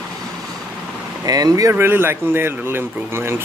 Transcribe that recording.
And we are really liking their little improvements.